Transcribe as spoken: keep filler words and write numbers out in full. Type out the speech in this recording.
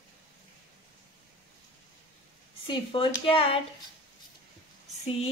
C for cat. C.